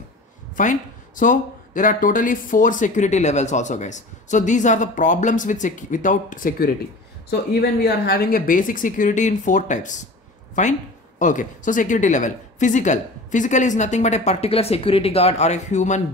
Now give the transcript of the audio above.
Fine. So there are totally 4 security levels also, guys. So these are the problems with without security. So even we are having a basic security in 4 types. Fine. Okay. So security level. Physical. Physical is nothing but a particular security guard or a human.